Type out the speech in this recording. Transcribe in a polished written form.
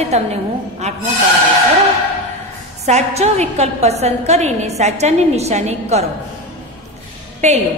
તમને હું આઠમું કરાવીશ, બરાબર? સાચો વિકલ્પ પસંદ કરીને સાચાની નિશાની કરો. પહેલું.